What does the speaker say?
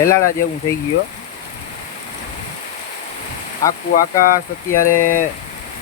વેલાળા જેવું થઈ ગયો. આખું આકાશ અત્યારે.